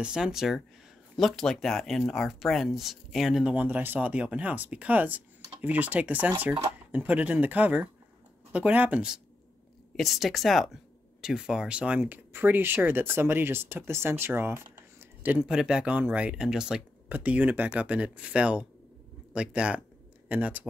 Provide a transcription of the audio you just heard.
The sensor looked like that in our friends and in the one that I saw at the open house, because if you just take the sensor and put it in the cover, look what happens. It sticks out too far. So I'm pretty sure that somebody just took the sensor off, didn't put it back on right, and just like put the unit back up and it fell like that. And that's